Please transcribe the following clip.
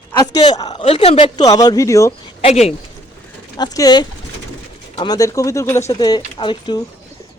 আজকে welcome back to our video again. আজকে আমাদের কবিতাগুলোর সাথে আরেকটু।